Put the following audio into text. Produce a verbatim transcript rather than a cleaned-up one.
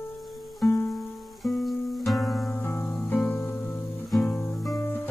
(no speech)